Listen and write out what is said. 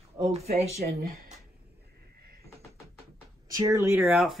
Old-fashioned cheerleader outfit.